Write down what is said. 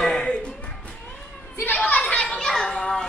Sila.